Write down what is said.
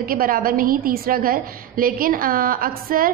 के बराबर में ही तीसरा घर, लेकिन अक्सर।